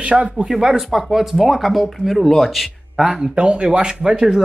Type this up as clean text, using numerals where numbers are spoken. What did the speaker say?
Chave, porque vários pacotes vão acabar o primeiro lote, tá? Então eu acho que vai te ajudar.